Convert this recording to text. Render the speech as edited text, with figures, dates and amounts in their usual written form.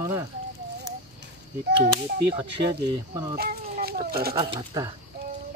Nè thì chủ cái tí khó chia thì nó tờ đã là ta.